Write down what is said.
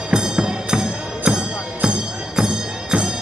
(no speech)